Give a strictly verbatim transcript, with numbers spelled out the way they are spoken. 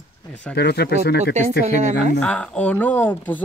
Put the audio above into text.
Exacto. Pero otra persona O- o que te esté tenso nada más. generando. Ah, o no, pues.